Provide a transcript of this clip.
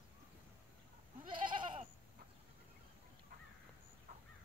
(no speech)